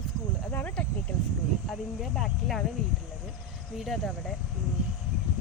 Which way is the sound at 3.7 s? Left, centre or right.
Centre.